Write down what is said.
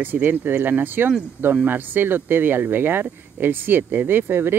Presidente de la Nación, don Marcelo T. de Alvear, el 7 de febrero.